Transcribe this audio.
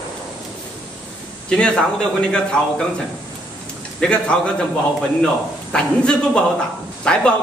今天上午都会那个草岗城，那个草岗城不好分了，凳子都不好打，再不好。